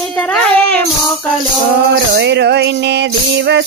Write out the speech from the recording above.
મિત્રએ મોકલ્યો. રોઈ રોઈને દિવસ.